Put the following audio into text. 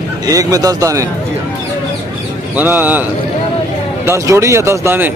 एक में 10 दाने, माना 10 जोड़ी या 10 दाने?